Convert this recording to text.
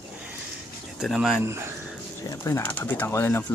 Ito naman, syempre nakakabitan ko na ng